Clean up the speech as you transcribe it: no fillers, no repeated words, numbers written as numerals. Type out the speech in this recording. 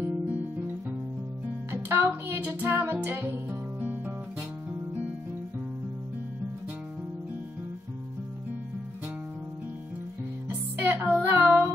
I don't need your time of day. I sit alone.